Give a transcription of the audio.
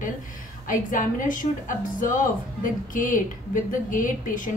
Examiner should observe the gait with the gait patient.